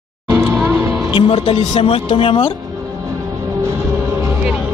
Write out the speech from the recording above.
Inmortalicemos esto, mi amor.